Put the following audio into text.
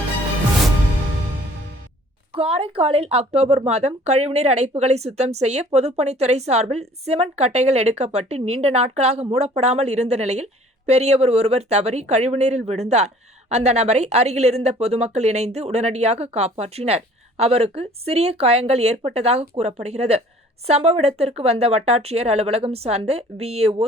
காரைக்காலில் அக்டோபர் மாதம் கழிவுநீர் அடைப்புகளை சுத்தம் செய்ய பொதுப்பணித்துறை சார்பில் சிமெண்ட் கட்டைகள் எடுக்கப்பட்டு நீண்ட நாட்களாக மூடப்படாமல் இருந்த நிலையில் பெரியவர் ஒருவர் தவறி கழிவுநீரில் விழுந்தார். அந்த நபரை அருகிலிருந்த பொதுமக்கள் இணைந்து உடனடியாக காப்பாற்றினர். அவருக்கு சிறிய காயங்கள் ஏற்பட்டதாக கூறப்படுகிறது. சம்பவ இடத்திற்கு வந்த வட்டாட்சியர் அலுவலகம் சார்ந்த VAO.